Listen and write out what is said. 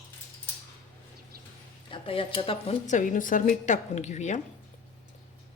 आता याच्यात आपण चवीनुसार मीठ टाकून घेऊया.